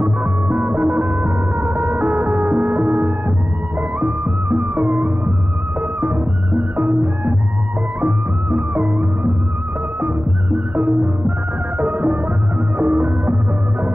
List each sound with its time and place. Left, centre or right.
0.0 s music: right